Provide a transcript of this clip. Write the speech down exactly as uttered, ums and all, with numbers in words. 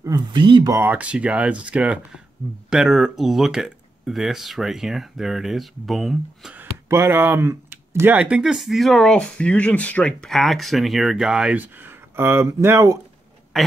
V box, you guys. Let's get a better look at this right here. There it is. Boom. But, um, yeah, I think this these are all Fusion Strike packs in here, guys. Um, now, I